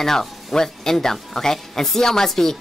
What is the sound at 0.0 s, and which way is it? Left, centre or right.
Speech, centre.